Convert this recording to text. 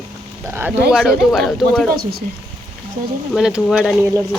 આ ધુવાડો, ધુવાડો, ધુવાડો. મને ધુવાડાની એલર્જી.